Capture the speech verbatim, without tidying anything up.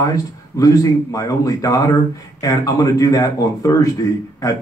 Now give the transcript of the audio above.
Losing my only daughter, and I'm gonna do that on Thursday at